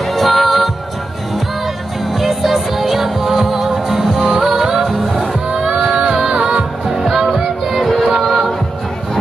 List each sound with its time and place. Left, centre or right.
0.0 s music: centre
2.1 s music: centre
5.5 s a sound: right
6.0 s music: centre
6.9 s music: centre